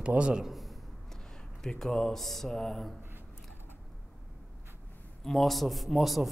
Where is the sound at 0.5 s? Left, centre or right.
Centre.